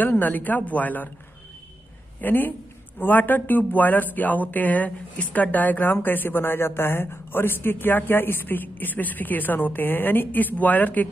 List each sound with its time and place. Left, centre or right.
0.0 s speech: left
2.2 s speech: left